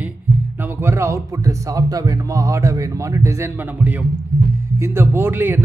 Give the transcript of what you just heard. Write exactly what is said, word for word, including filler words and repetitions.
நமக்கு வர்ற அவுட்புட்டு சாஃப்டாக வேணுமா ஹார்டாக வேணுமான்னு டிசைன் பண்ண முடியும். இந்த போர்டில் என்ன.